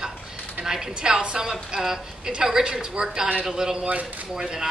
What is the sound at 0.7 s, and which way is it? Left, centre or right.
Speech, centre.